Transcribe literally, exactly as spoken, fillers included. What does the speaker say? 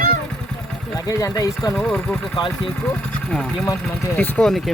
Luggage అంతా తీసుకో నువ్వు, ఊరికి కాల్ చేయకు. త్రీ మంత్స్ మంచిగా. తీసుకో నీకు.